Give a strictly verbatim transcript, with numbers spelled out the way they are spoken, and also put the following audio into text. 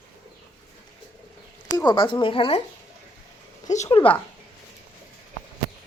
কি করবা তুমি এখানে? ফ্রিজ খুলবা?